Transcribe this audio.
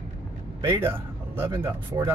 Beta 11.4.